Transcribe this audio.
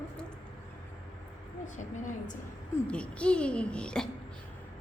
ไม่เช็ดไม่ได้จริงๆ